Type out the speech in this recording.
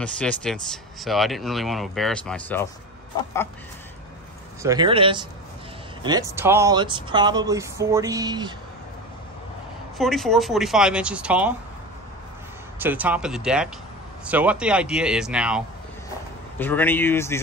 Assistance, so I didn't really want to embarrass myself. So here it is, and it's tall. It's probably 44, 45 inches tall to the top of the deck. So what the idea is now is we're going to use these